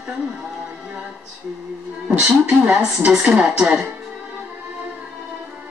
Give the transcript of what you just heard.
GPS disconnected.